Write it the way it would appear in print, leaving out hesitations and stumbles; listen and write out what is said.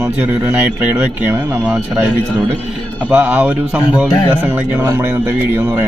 ചെറിയൊരു night ride വെക്കുകയാണ് നമ്മൾ ചെറായി ബീച്ചിലോട്ട്. അപ്പോൾ ആ ഒരു സംഭവ വികാസങ്ങളൊക്കെയാണ് നമ്മുടെ ഇന്നത്തെ വീഡിയോ എന്ന് പറയുന്നത്.